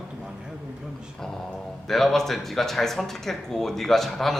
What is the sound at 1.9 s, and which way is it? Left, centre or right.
Speech, centre.